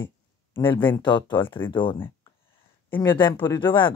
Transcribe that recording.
Nel 28 al Tritone. Il mio tempo ritrovato.